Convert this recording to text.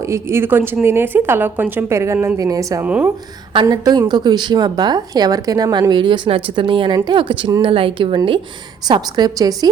ఇది కొంచెం తినేసి తల కొంచెం పెరుగన్నం తినేసాము. అన్నట్టు ఇంకొక విషయం అబ్బా, ఎవరికైనా మన వీడియోస్ నచ్చుతున్నాయి అని అంటే ఒక చిన్న లైక్ ఇవ్వండి, సబ్స్క్రైబ్ చేసి.